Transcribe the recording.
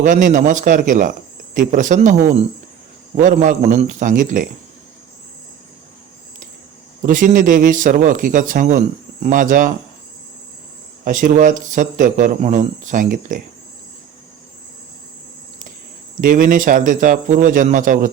दोघांनी नमस्कार केला. ती प्रसन्न होऊन वर माग म्हणून सांगितले. ऋषींनी देवीस सर्व हकीकत सांगून माझा आशीर्वाद सत्य कर म्हणून सांगितले. देवीने शारदेचा पूर्वजन्माचा.